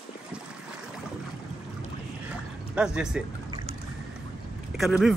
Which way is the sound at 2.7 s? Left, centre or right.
Centre.